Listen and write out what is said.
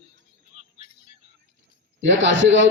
या कासेगाव.